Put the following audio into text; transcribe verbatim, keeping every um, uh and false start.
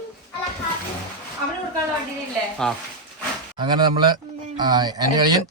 അവന് കൊടുക്കാനുള്ള വണ്ടിയില്ലേ? ആ, അങ്ങനെ നമ്മള് ആ, എന്റെ അളിയൻ.